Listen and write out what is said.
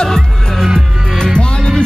Valimiz.